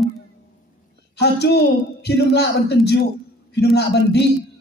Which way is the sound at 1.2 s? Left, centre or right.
Left.